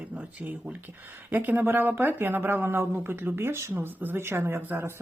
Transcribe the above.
Видно цієї гульки. Як я набирала петлі, я набрала на одну петлю більше, ну, звичайно, як зараз.